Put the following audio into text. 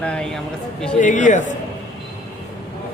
আমার কাছে বেশি এগিয়ে আছে।